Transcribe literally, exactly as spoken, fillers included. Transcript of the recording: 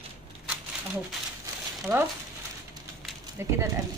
اهو. خلاص ده كده الامام.